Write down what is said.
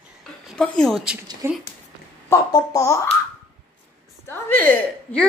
Bye, you little chicken chicken. Ba, ba, ba. Stop it. You're